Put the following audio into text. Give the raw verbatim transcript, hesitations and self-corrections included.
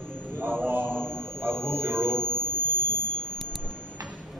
Àwọn agbófinró.